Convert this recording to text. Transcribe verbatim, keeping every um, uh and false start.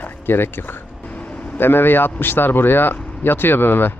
Gerek yok. B M W'yi atmışlar buraya. Yatıyor B M W.